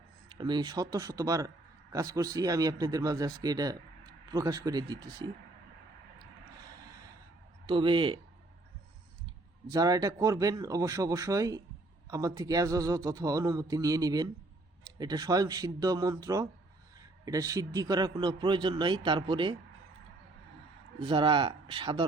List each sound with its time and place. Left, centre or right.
0.3 s speech: centre
7.7 s a man's voice: right
9.6 s a man's voice: centre
21.0 s a man's voice: right